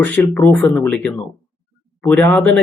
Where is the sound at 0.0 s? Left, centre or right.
Centre.